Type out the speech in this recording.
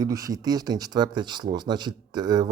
Слідущий тиждень, четверте число. Значить,